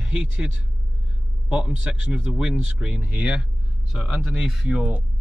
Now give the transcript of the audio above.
Heated bottom section of the windscreen here, so underneath your